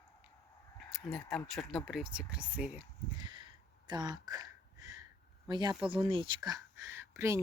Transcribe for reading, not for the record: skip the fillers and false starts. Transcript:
У них там чорнобривці красиві. Так, моя полуничка.